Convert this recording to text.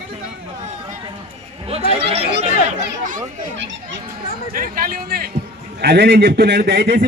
అదే నేను చెప్తున్నాను, దయచేసి.